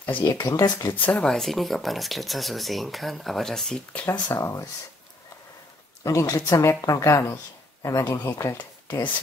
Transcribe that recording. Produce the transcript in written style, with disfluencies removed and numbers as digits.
Also ihr kennt das Glitzer, weiß ich nicht, ob man das Glitzer so sehen kann, aber das sieht klasse aus. Und den Glitzer merkt man gar nicht, wenn man den häkelt. Der ist